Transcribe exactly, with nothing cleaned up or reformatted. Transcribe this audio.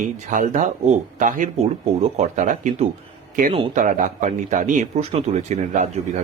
ঝালদা ও তাহেরপুর পৌরকর্তারা। কিন্তু কেন তারা ডাক পাননি তা নিয়ে প্রশ্ন তুলেছিলেন রাজ্য বিধান।